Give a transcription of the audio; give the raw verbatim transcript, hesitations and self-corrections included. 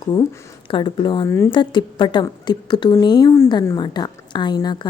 కడుపులో అంతా తిప్పటం తిప్పుతూనే ఉందన్నమాట. అయినా.